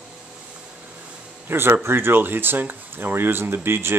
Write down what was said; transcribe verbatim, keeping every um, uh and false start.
Here's our pre-drilled heatsink, and we're using the B J.